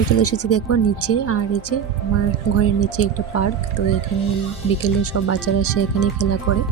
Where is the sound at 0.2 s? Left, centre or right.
Left.